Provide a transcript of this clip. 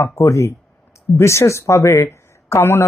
করি, বিশেষভাবে কামনা।